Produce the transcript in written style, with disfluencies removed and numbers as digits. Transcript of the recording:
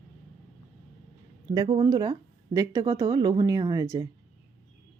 দেখো বন্ধুরা, দেখতে কত লোভনীয় হয়েছে।